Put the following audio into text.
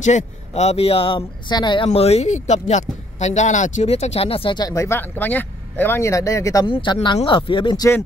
Trên vì xe này em mới cập nhật, thành ra là chưa biết chắc chắn là xe chạy mấy vạn các bác nhé. Đấy, các bác nhìn này, đây là cái tấm chắn nắng ở phía bên trên.